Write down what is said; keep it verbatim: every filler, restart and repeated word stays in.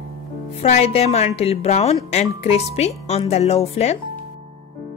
Fry them until brown and crispy on the low flame.